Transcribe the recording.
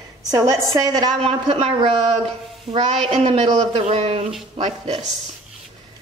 So let's say that I want to put my rug right in the middle of the room like this.